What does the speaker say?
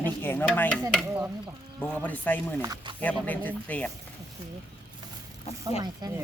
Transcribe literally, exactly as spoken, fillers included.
นี่แกงหน่อไม้ เส้นฟองนี่บอก บัวบ่ได้ใส่มือเนี่ยแกบอกเล่นจะเสียบ โอเคก็หมายเส้น